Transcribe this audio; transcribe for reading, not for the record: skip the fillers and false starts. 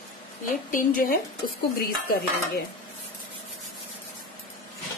ये टिन जो है उसको ग्रीस कर लेंगे।